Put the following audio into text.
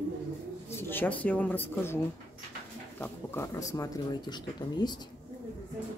Сейчас я вам расскажу. Так, пока рассматриваете, что там есть.